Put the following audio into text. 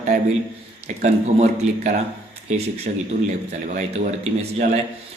Tab येईल, एक कन्फर्मवर click करा. हे शिक्षक इथून लेफ्ट झाले. बघा, इथं वरती मेसेज आला आहे.